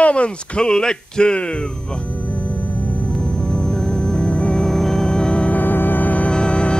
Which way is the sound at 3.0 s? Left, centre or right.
Left.